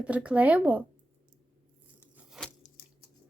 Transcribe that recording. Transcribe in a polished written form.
Приклеїмо.